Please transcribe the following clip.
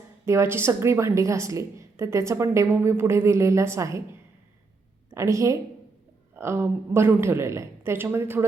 देवाची सगळी भांडी घासली, तर त्याचा पण डेमो मी पुढे दिलेलाच आहे. आणि हे भरून ठेवलेलं आहे. त्याच्यामध्ये थोडं.